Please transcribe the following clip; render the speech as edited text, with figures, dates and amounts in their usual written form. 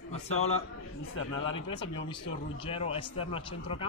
Mazzola. Mister, nella ripresa abbiamo visto Ruggero esterno a centrocampo.